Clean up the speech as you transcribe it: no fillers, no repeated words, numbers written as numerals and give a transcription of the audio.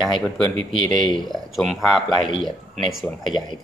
จะให้เพื่อนๆพี่ๆได้ชมภาพรายละเอียดในส่วนขยาย